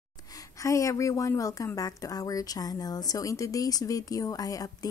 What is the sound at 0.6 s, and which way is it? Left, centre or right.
A woman's voice, left.